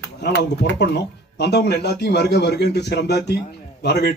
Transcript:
அதனால் அவங்க புறப்படணும். வந்தவங்க எல்லாத்தையும் வருக வருக என்று சிறந்தாத்தி வரவேற்று.